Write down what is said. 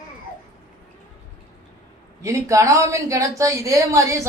இனி கனவா மீன் கிடைச்சா இதே மாதிரியே.